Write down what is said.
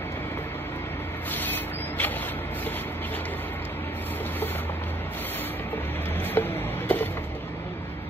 (no speech)